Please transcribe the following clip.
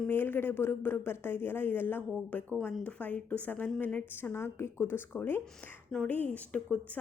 ಮೇಲ್ಗಡೆ ಬುರುಗ್ ಬುರುಗ್ ಬರ್ತಾ ಇದೆಯಲ್ಲ, ಇದೆಲ್ಲ ಹೋಗಬೇಕು. ಒಂದು 5 to 7 minutes ಚೆನ್ನಾಗಿ ಕುದಿಸ್ಕೊಳ್ಳಿ. ನೋಡಿ, ಇಷ್ಟು.